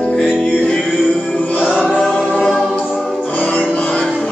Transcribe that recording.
And you alone are my.